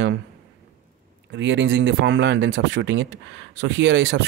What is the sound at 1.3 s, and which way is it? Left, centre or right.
Speech, right.